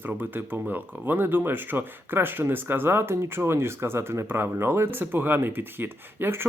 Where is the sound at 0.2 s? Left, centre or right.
Right.